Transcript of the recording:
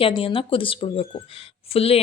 ನೀರನ್ನ ಕುದಿಸ್ಬಿಡ್ಬೇಕು ಫುಲ್ಲು.